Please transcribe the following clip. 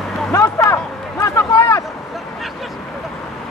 Nosta! Nosta Boyan!